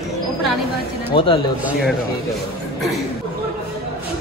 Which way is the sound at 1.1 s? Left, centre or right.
Centre.